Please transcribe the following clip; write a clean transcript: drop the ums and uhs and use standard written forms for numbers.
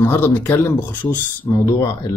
النهارده بنتكلم بخصوص موضوع.